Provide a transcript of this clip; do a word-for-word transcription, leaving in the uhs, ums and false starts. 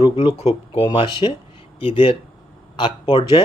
গরুগুলো খুব কম আসে ঈদের আগ পর্যায়ে।